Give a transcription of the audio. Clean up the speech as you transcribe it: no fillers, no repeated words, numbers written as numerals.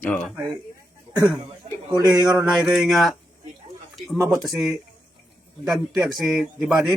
Oo. Ay, kulihi ngaron hay nga umabot si Dante ag si Giovanni.